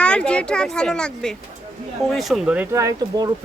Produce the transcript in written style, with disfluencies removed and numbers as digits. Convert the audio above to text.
আর যেটা ভালো লাগবে। খুবই সুন্দর। এটা আরেকটু বড়।